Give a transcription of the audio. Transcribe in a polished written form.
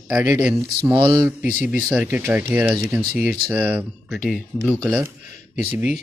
Added in small PCB circuit right here. As you can see, it's a pretty blue color PCB.